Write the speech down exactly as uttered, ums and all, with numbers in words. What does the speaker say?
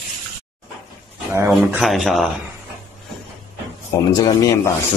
来，我们看一下啊，我们这个面板是。